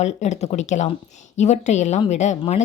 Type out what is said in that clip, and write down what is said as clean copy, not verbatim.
எடுத்து குடிக்கலாம். இவற்றையெல்லாம் விட மன.